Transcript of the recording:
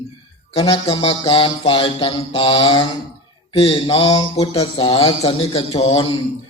คณะกรรมการฝ่ายต่างๆ พี่น้องพุทธศาสนิกชน